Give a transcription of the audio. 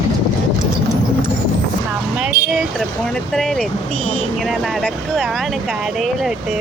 നമ്മൾ തൃപ്പൂണിത്തുറയിലെത്തി. ഇങ്ങനെ നടക്കുകയാണ് കടയിലോട്ട്.